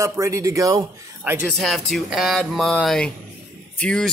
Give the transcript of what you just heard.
Up, ready to go. I just have to add my fuse.